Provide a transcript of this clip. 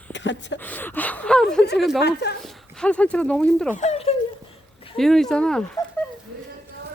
가자. 하루 산책은 너무 힘들어. 얘는 있잖아.